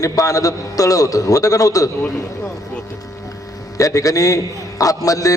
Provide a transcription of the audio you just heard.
पाण्याचं तळ होतं, होतं का नव्हतं? या ठिकाणी आतमधले.